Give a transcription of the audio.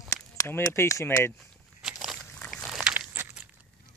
Show me a piece you made.